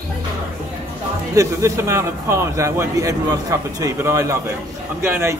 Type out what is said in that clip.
Listen, this amount of Parmesan won't be everyone's cup of tea, but I love it. I'm going 8.